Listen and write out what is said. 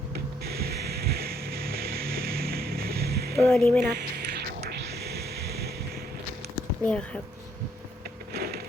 เอออันนี้ไม่นับ เนี่ยครับ